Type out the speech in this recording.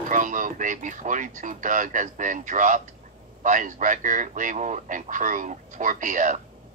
From Lil Baby, 42 Dugg has been dropped by his record label and crew, 4PF.